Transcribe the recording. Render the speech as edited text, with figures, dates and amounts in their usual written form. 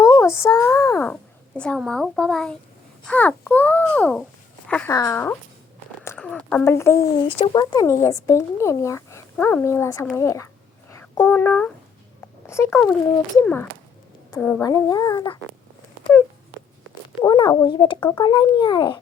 ကိုဆောင်မဆောင်မဟုတ်ဘိုင်ဘိုင်ဟာကိုဟာဟာအမလေးရှုပ်တဲ့နေရစပိန်နဲ့များငါ့မင်းလာဆောင်မရလားကိုနော်စိတ်ကောက်ဝင်ဖြစ်မှာသူဘာလဲများလားဟွန်းကိုနာဝီပဲတကောက်ကလိုက်နေရတယ်။